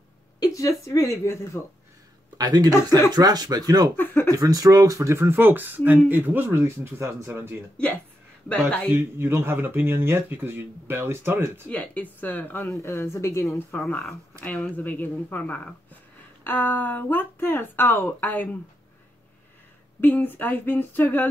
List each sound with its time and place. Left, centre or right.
0.4 s speech: left
2.3 s speech: right
3.9 s speech: left
4.3 s speech: right
7.7 s speech: centre
8.9 s speech: right
11.7 s speech: centre
13.7 s speech: centre
20.0 s speech: left